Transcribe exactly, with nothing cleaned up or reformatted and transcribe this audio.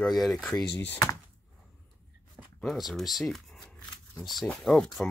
Drug addict crazies. Well, it's a receipt. Let's see. Oh, from.